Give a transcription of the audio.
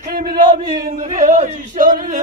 Qqim lamin ɣ iccan.